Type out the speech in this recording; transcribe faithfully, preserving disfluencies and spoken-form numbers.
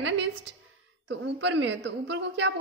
ना नेस्ट, तो ऊपर में है, तो ऊपर को क्या।